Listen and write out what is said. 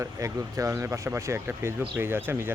Agro চ্যানেলের পাশাপাশি একটা ফেসবুক পেজ আছে, মিজান।